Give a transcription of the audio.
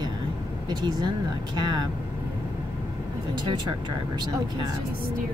Yeah, but he's in the cab. The tow truck driver's in the cab.